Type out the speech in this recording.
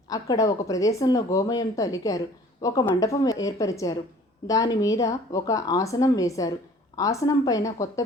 అక్కడ ఒక ప్రదేశంలో గోమయంతో అలికారు. ఒక మండపం ఏర్పరిచారు. దాని మీద ఒక ఆసనం వేశారు. ఆసనం పైన కొత్త.